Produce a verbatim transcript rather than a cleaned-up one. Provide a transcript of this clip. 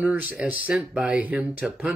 As sent by him to punish.